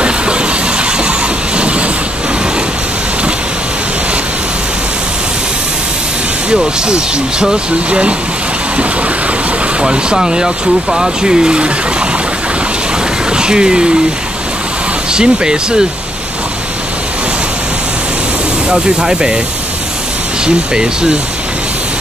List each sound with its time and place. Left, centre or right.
0.0 s a sound: right
6.5 s speech: centre
9.8 s speech: right
13.3 s speech: right
15.1 s speech: centre
18.7 s speech: centre
20.4 s speech: centre